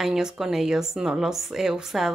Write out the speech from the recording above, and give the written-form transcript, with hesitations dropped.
Años con ellos, no los he usado.